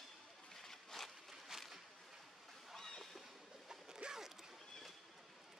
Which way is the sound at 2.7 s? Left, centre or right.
Centre.